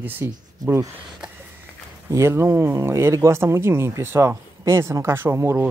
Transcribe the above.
Esse bruxo. E ele não, ele gosta muito de mim, pessoal. Pensa num cachorro amoroso.